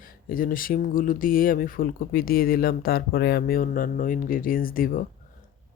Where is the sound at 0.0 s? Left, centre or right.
Left.